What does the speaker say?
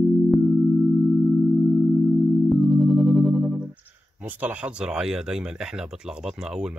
مصطلحات زراعية دايما إحنا بتلخبطنا أول ما.